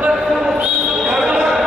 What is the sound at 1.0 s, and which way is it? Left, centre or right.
Basketball bounce, centre.